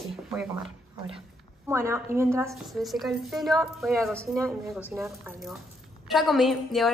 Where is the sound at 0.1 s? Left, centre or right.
Centre.